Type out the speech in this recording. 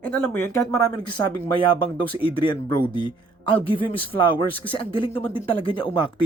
And alam mo yun, kahit marami nagsasabing mayabang daw si Adrien Brody, I'll give him his flowers kasi ang galing naman din talaga niya umacting.